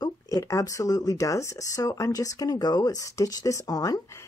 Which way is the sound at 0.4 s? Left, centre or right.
Left.